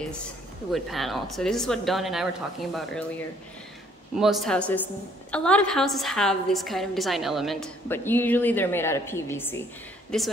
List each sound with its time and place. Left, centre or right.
0.7 s a woman's voice: centre
4.1 s a woman's voice: centre